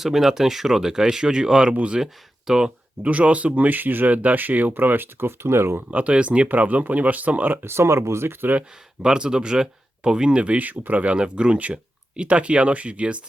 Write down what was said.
Sobie na ten środek. A jeśli chodzi o arbuzy, to dużo osób myśli, że da się je uprawiać tylko w tunelu, a to jest nieprawdą, ponieważ są arbuzy, które bardzo dobrze powinny wyjść uprawiane w gruncie. I taki Janosik jest.